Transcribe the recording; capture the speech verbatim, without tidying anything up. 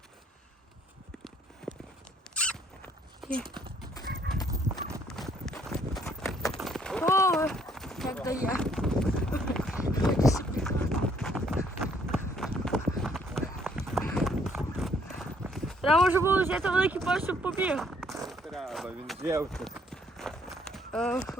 О, як дає. Хочу собі. Треба може було взяти великий пас, щоб побіг. Треба, він живчик. Ох.